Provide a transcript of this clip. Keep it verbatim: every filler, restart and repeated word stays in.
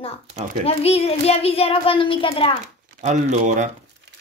No. Ah, ok. Vi, avvis- vi avviserò quando mi cadrà. Allora.